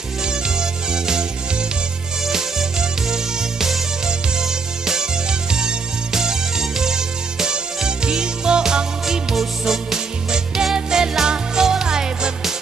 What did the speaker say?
Ki mo ang ki mo song ki me te me la ko lai ben.